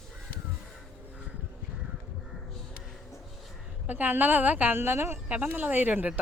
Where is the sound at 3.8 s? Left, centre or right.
Right.